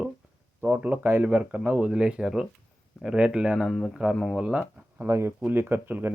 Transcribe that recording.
తోటలో కాయలు పెరగకుండా వదిలేశారు రేటు లేనందు కారణం వల్ల. అలాగే కూలీ ఖర్చులు కానీ.